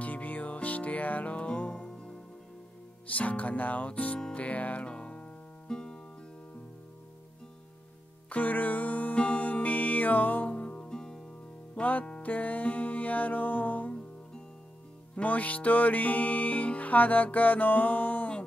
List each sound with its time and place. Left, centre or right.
0.0 s music: left; by 2.1 s centre
3.1 s music: left
4.9 s music: centre
8.3 s music: left; by 11.1 s centre
11.7 s music: left
15.1 s music: left